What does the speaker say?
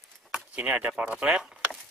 Sini ada power outlet.